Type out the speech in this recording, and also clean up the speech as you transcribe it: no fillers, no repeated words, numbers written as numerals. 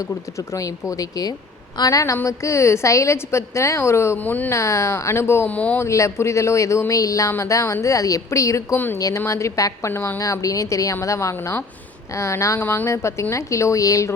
கொடுத்துட்ருக்குறோம் இப்போதைக்கு. ஆனால் நமக்கு சைலேஜ் பற்றின ஒரு முன் அனுபவமோ இல்லை புரிதலோ எதுவுமே இல்லாமல் தான் வந்து அது எப்படி இருக்கும், எந்த மாதிரி பேக் பண்ணுவாங்க அப்படின்னே தெரியாமல் தான் வாங்கினோம். நாங்கள் வாங்கினது பார்த்திங்கன்னா கிலோ 7.